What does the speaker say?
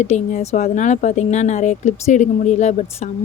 So அதனால் பார்த்தீங்கன்னா நிறைய கிளிப்ஸ் எடுக்க முடியல. பட் செம்ம.